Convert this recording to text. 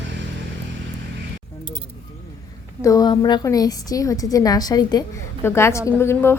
তো আমরা এখন এসেছি হচ্ছে যে নার্সারিতে। তো গাছ কিনবো কিনবো।